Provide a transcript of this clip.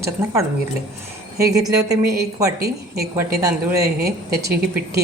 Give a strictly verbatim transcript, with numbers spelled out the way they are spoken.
त्याच्यातनं काढून घेतले. हे घेतले होते मी एक वाटी, एक वाटी तांदूळ आहे, त्याची ही पिठ्ठी.